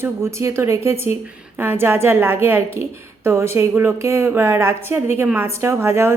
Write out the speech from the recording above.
গুছিয়ে তো রেখেছি, যা যা লাগে আর কি, তো সেইগুলোকে রাখছি। আর এদিকে মাছটাও ভাজা।